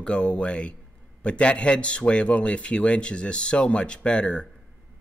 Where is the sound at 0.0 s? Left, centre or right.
Left.